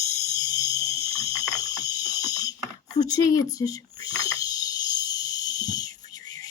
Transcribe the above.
Fırçayı getir.